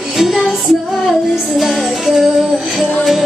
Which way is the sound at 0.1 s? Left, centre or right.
Centre.